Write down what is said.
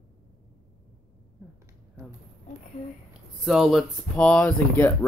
Okay. So let's pause and get